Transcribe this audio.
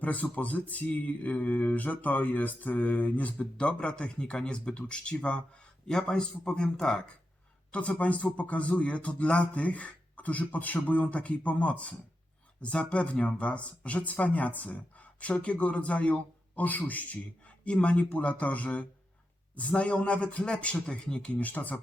Presupozycji, że to jest niezbyt dobra technika, niezbyt uczciwa. Ja Państwu powiem tak. To, co Państwu pokazuję, to dla tych, którzy potrzebują takiej pomocy. Zapewniam Was, że cwaniacy, wszelkiego rodzaju oszuści i manipulatorzy znają nawet lepsze techniki niż to, co